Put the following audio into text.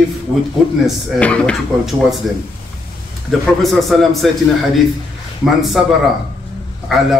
With goodness, what you call, towards them. The Prophet ﷺ said in a hadith, "Man sabara ala